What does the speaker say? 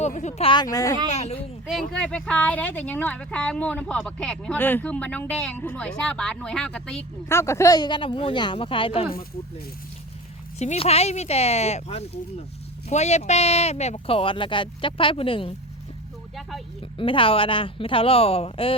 ไปสุดทางเลย ตัวเองเคยไปขายได้แต่ยังน้อยไปขายโม่น้ำพ่อบักแขกนี่ฮอดมันคึมบ้านน้องแดงผู้หน่วยชาบาทหน่วยห้าวกระติก เฮาก็เคยอยู่กันเอาหมูหยามาขายตอนนั้น มากุดเลย สิมีไผมีแต่ พันคุ้มน่ะ ผัวยายแป้แม่บักขอดแล้วก็จักไผผู้หนึ่ง ถูกจ้าเขาอีก ไม่เท่าอะนะไม่เท่าหล่อเออ